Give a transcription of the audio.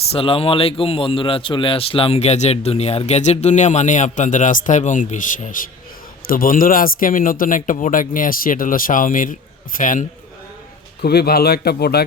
আসসালামু আলাইকুম বন্ধুরা, চলে আসলাম গ্যাজেট দুনিয়া। আর গ্যাজেট দুনিয়া মানে আপনাদের আস্থা এবং বিশ্বাস। তো বন্ধুরা, আজকে আমি নতুন একটা প্রোডাক্ট নিয়ে আসছি, এটা হলো শাওমির ফ্যান। খুবই ভালো একটা প্রোডাক্ট।